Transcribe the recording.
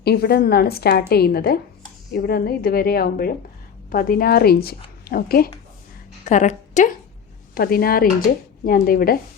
ഇവിടെ നിന്നാണ് സ്റ്റാർട്ട് ചെയ്യുന്നത്. ഇവിടെ നിന്ന് ഇതുവരെ ആകുമ്പോഴും 16 inch. Okay, correct 16 inch ഞാൻ ഇവിടെ.